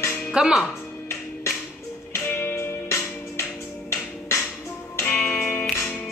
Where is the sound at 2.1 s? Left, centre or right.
Left.